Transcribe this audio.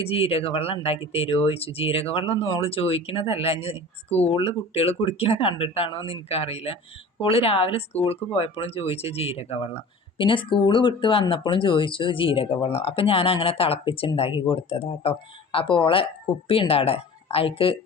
ജീരകവെള്ളം ഉണ്ടാക്കി തരുമോ ചോദിച്ചു. ജീരകവെള്ളം ഒന്നും ഓള് ചോദിക്കണതല്ല, ഇനി സ്കൂളിൽ കുട്ടികൾ കുടിക്കണ കണ്ടിട്ടാണോ എന്ന് എനിക്കറിയില്ല. ഓള് രാവിലെ സ്കൂൾക്ക് പോയപ്പോഴും ചോദിച്ചു ജീരകവെള്ളം, പിന്നെ സ്കൂള് വിട്ട് വന്നപ്പോഴും ചോദിച്ചു ജീരകവെള്ളം. അപ്പം ഞാനങ്ങനെ തിളപ്പിച്ചുണ്ടാക്കി കൊടുത്തതാട്ടോ. അപ്പോൾ ഓളെ കുപ്പി ഉണ്ട് അവിടെ, അതിക്ക്.